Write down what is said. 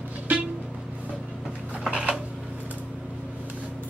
(no speech)